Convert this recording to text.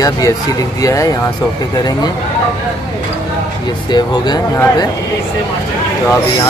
BFC लिख दिया है, यहाँ से ओके करेंगे, ये सेव हो गए यहाँ पे। तो अब यहाँ।